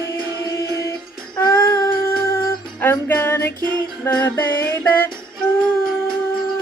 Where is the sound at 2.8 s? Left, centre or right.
Left.